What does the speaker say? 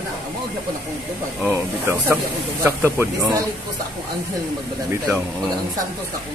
Na, mao gyapon akong tubag. Oo, bitaw. Usa gyud akong tubag. Sakto pod, oo. Nisalig ko sa akong anghel nga magbalantay. Bitaw, oo. Pag ang santos na akong.